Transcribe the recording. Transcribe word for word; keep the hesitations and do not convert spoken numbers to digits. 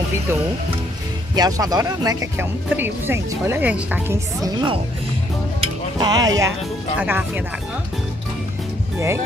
Convidou. E elas estão adorando, né? Que aqui é um trio, gente. Olha aí, a gente tá aqui em cima, ó. Ai, a, a garrafinha d'água. E é